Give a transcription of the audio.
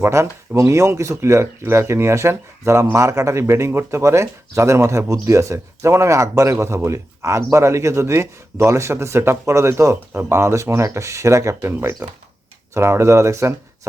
পাঠান এবং ইয়ং কিছু প্লেয়ারকে নিয়ে আসেন যারা মার কাটারি ব্যাটিং করতে পারে, যাদের মাথায় বুদ্ধি আছে। যেমন আমি আকবরের কথা বলি, আকবর আলীকে যদি দলের সাথে সেট আপ করা যেত তাহলে বাংলাদেশ মনে হয় একটা সেরা ক্যাপ্টেন পাইতো। স্যার, আমরা যারা দেখছেন।